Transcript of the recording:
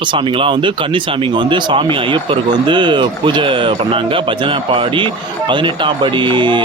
சாமிங்களாம் வந்து கன்னிசாமிங்க வந்து சாமி ஐயப்பருக்கு வந்து பூஜை பண்ணாங்க. பஜனை பாடி 18ஆம் படி.